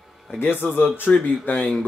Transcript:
I guess it's a tribute thing.